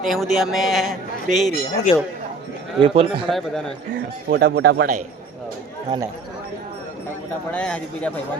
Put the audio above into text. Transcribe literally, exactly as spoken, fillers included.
તે સુધી અમે બેહી રહીએ. શું કેવું વિપુલ? ફોટા બોટા પડાય. હા ને, ફોટા બોટા પડાય. હજુ બીજા ભાઈ.